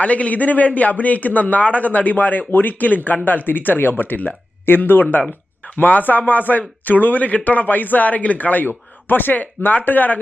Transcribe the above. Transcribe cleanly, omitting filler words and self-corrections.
അല്ലെങ്കിൽ ഇതിനു വേണ്ടി അഭിനയിക്കുന്ന നാടക നടിമാരെ ഒരിക്കലും കണ്ടാൽ തിരിച്ചറിയാൻ പറ്റില്ല. എന്തുകൊണ്ടാണ്? മാസാമാസം ചുളുവിന് കിട്ടണ പൈസ ആരെങ്കിലും കളയോ? പക്ഷേ നാട്ടുകാരങ്ങനെ.